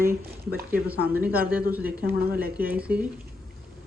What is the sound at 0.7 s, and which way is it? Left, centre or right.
Speech, centre.